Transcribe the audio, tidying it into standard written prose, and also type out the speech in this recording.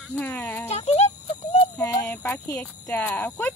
হ্যাঁ। চকলেট। হ্যাঁ, পাখি একটা। কই?